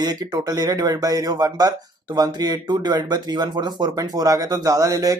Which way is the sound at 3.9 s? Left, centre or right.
Right.